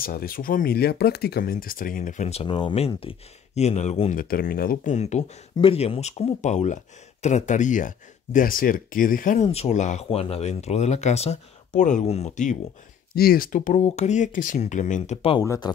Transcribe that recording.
De su familia prácticamente estaría indefensa nuevamente, y en algún determinado punto veríamos cómo Paula trataría de hacer que dejaran sola a Juana dentro de la casa por algún motivo, y esto provocaría que simplemente Paula